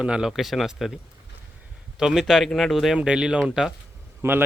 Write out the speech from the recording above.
నా లొకేషన్ వస్తుంది. 9 తారీఖు నాడు ఉదయం ఢిల్లీలో ఉంటా. మళ్ళీ.